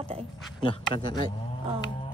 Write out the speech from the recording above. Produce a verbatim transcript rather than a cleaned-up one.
Nhờ, căn chặt đấy. Ờ.